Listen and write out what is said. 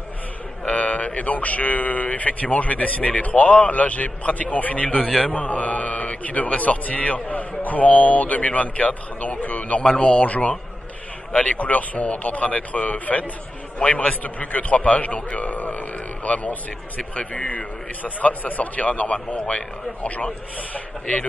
Et donc effectivement je vais dessiner les trois. Là j'ai pratiquement fini le deuxième qui devrait sortir courant 2024, donc normalement en juin. Là les couleurs sont en train d'être faites. Moi il me reste plus que 3 pages, donc vraiment c'est prévu et ça sortira normalement, ouais, en juin. Et le